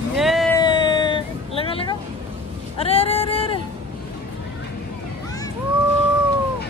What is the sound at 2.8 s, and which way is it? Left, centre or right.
Speech, centre.